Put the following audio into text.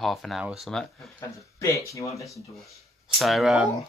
Half an hour or something. Ben's a bitch and he won't listen to us. So.